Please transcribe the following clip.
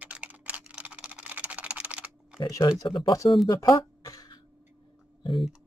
Make sure it's at the bottom of the pack. And we